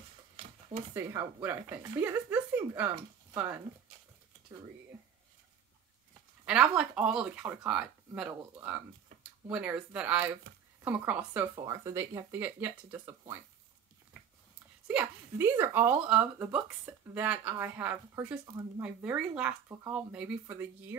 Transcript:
We'll see what I think. But yeah, this seemed fun to read. And I've liked all of the Caldecott Medal winners that I've come across so far, so they have yet to disappoint. So yeah, these are all of the books that I have purchased on my very last book haul, maybe for the year.